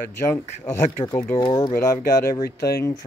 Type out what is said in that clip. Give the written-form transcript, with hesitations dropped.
junk electrical drawer, but I've got everything